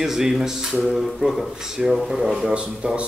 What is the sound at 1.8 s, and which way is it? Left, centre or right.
Speech, centre.